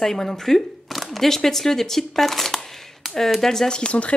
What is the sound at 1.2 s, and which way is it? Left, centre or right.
Speech, centre.